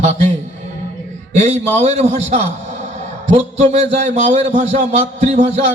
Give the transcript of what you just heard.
থাকে। এই মায়ের ভাষা প্রথমে যায়, মায়ের ভাষা মাতৃভাষা।